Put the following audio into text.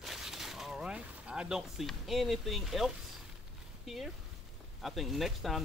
All right, I don't see anything else here. I think next time.